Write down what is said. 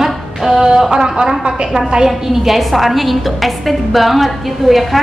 Orang-orang pakai lantai yang ini guys, soalnya ini tuh estetik banget gitu ya kan.